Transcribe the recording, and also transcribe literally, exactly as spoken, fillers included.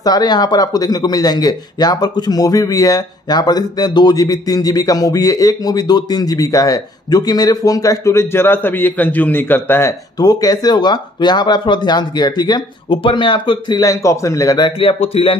सारे यहाँ पर आपको देखने को मिल जाएंगे। यहाँ पर कुछ मूवी भी है, यहाँ पर देख सकते हैं दो जीबी तीन जीबी का मूवी है, एक मूवी दो तीन जीबी का है, जो कि मेरे फोन का स्टोरेज जरा सा भी ये कंज्यूम नहीं करता है। तो वो कैसे होगा, तो यहाँ पर आप थोड़ा ध्यान दीजिएगा, ठीक है। ऊपर में आपको एक थ्री लाइन का ऑप्शन मिलेगा, डायरेक्टली आपको थ्री लाइन।